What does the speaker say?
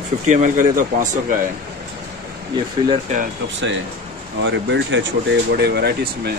50 ml का लिए तो 500 का है। ये फिलर का कप्स है और बेल्ट है छोटे बड़े वैरायटीज़ में।